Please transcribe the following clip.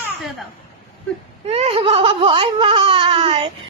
বাবা ভয় পায়।